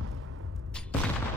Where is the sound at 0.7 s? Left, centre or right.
Centre.